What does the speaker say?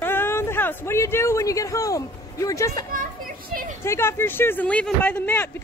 Around the house. What do you do when you get home? You were just take off your shoes. Take off your shoes and leave them by the mat.